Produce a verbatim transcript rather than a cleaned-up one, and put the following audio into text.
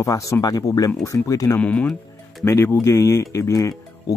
Fason pa gen pwoblèm ou fin prete nan men moun, men depi ou genyen, ebyen.